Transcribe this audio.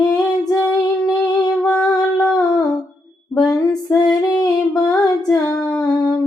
જઈને વાલો બંસરી બજાવે.